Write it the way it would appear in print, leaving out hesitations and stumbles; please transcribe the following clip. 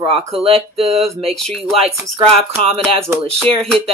Collective, make sure you like, subscribe, comment, as well as share. Hit